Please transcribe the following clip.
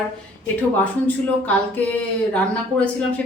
এঁঠো বাসন ছিল, কালকে রান্না করেছিলাম সে।